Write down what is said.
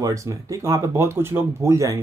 Words में, ठीक। वहाँ पे बहुत कुछ लोग भूल जाएंगे।